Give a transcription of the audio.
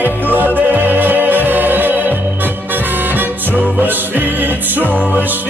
Кладе. Чуваш ли, чуваш?